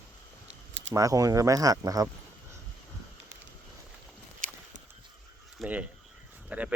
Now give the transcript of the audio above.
ไม้คงจะไม่หักนะครับ นี่ ก็ได้